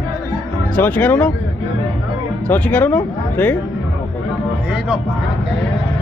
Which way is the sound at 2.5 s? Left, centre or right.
Centre.